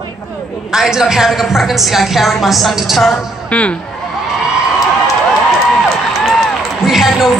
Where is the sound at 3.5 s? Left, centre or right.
Centre.